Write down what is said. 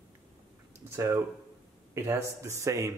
So it has the same.